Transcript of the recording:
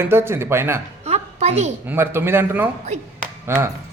ఎంత వచ్చింది పైన? 10. మరి 9 అంటున్నావు.